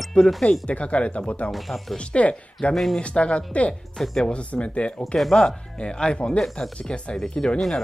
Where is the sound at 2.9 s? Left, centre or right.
Left.